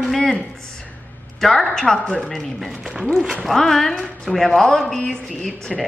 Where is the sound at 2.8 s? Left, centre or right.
Centre.